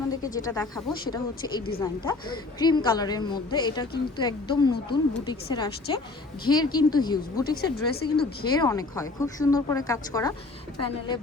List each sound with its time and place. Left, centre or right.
0.2 s a woman's voice: centre
7.5 s speech: left
8.6 s a woman's voice: centre